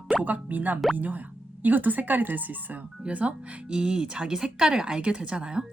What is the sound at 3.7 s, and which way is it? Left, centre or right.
A woman's voice, centre.